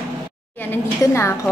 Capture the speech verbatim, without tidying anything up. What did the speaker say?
Yan, nandito na ako.